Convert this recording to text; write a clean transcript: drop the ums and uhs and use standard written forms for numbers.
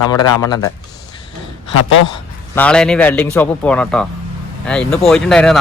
നമ്മുടെ രാമണ്ണന്റെ. അപ്പോൾ നാളെ ഇനി വെൽഡിങ് ഷോപ്പിൽ പോകണം കേട്ടോ. ഇന്ന് പോയിട്ടുണ്ടായിരുന്നു.